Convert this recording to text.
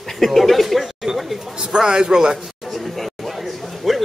Surprise, Rolex. Where did we find what? Where did we